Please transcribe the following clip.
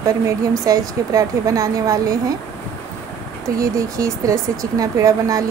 पर medium size के पराठे बनाने वाले हैं। तो ये देखिए इस तरह से चिकना पेड़ा बना।